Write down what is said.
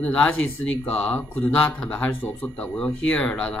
근데 not이 있으니까 could not 하면 할 수 없었다고요. Hear라는.